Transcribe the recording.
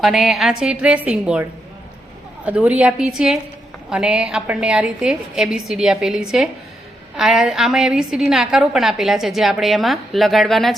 અને આ છે ટ્રેસિંગ બોર્ડ. દોરી આપી છે અને આપણને આ રીતે એબીસીડી આપેલી છે. આમાં એબીસીડીના આકારો પણ આપેલા છે, જે આપણે એમાં લગાડવાના.